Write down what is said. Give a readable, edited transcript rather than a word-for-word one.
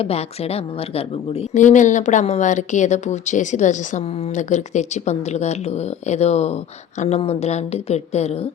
Back side అమ్మవారి గర్భగుడి. మేము వెళ్ళినప్పుడు అమ్మవారికి ఏదో పూజ చేసి ధ్వజస్తంభం దగ్గరికి తెచ్చి పంతులు గారు ఏదో అన్నం ముద్ద లాంటిది పెట్టారు.